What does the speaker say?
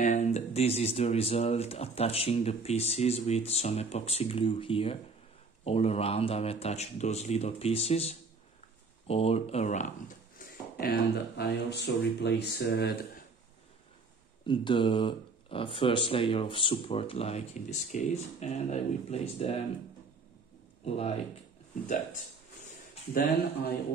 And this is the result, attaching the pieces with some epoxy glue here all around. I've attached those little pieces all around, and I also replaced the first layer of support, like in this case, and I will place them like that. Then I